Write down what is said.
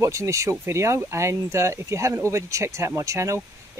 Watching this short video, and if you haven't already checked out my channel,